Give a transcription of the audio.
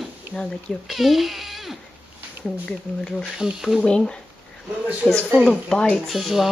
Now that you're clean, we'll give him a little shampooing. He's full of bites as well.